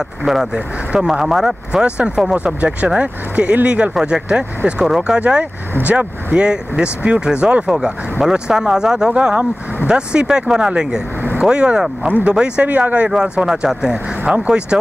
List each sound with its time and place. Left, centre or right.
0.9 s speech: centre
13.5 s speech: centre